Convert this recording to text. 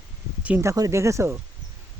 চিন্তা করে দেখেছো?